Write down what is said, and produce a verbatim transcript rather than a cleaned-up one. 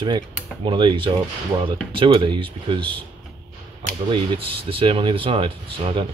To make one of these, or rather two of these, because I believe it's the same on the other side. It's an identical.